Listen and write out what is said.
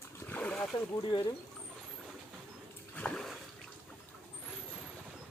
രാസം കൂടി വരും.